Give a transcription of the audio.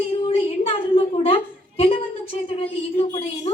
ಇರುವವಳು ಹೆಣ್ಣಾದ್ರೂ ಕೂಡ ಕೆಲವೊಂದು ಕ್ಷೇತ್ರಗಳಲ್ಲಿ ಈಗಲೂ ಕೂಡ ಏನು.